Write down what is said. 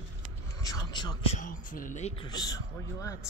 Chunk, chunk, chunk for the Lakers. Where you at?